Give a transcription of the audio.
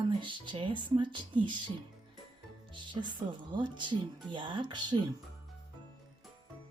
Ще смачнішим, ще солодшим, м'якшим.